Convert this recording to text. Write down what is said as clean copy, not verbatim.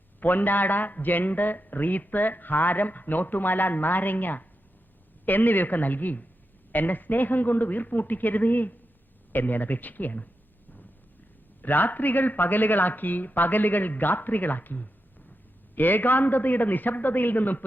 പൊന്നാട, ജണ്ട്, റീത്ത്, ഹാരം, നോട്ടുമാല, നാരങ്ങ എന്നിവയൊക്കെ നൽകി എന്നെ സ്നേഹം കൊണ്ട് വീർപ്പുമുട്ടിക്കരുതേ എന്ന് ഞാൻ അപേക്ഷിക്കുകയാണ്. രാത്രികൾ പകലുകളാക്കി, പകലുകൾ ഗാത്രികളാക്കി, ഏകാന്തതയുടെ നിശബ്ദതയിൽ നിന്നും.